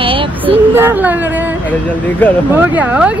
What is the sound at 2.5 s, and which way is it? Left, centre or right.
Speech, centre.